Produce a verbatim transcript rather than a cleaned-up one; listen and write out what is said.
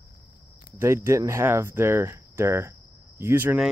They didn't have their, their username.